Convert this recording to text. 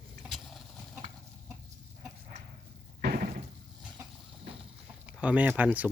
พ่อแม่พันธุ์สม